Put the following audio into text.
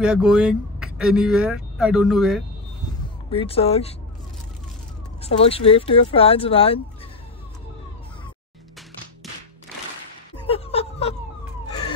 We are going anywhere. I don't know where. Wait, Savaksh. Savaksh, wave to your fans, man.